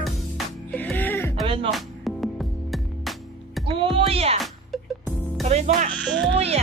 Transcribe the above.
Sabihin mo. Kuya. Sabihin mo nga, kuya.